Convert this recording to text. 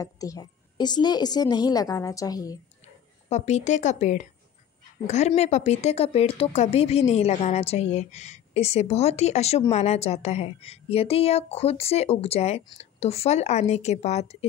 लगती है, इसलिए इसे नहीं लगाना चाहिए। पपीते का पेड़। घर में पपीते का पेड़ तो कभी भी नहीं लगाना चाहिए। इसे बहुत ही अशुभ माना जाता है। यदि यह खुद से उग जाए तो फल आने के बाद।